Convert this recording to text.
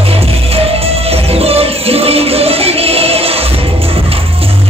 You ain't fooling me.